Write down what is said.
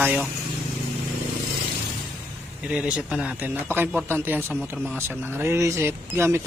Tayo. I-reset na natin. Napaka-importante yan sa motor mga sir na nare-reset gamit.